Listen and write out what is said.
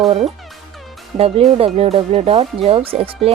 ಅವರು www.jobs.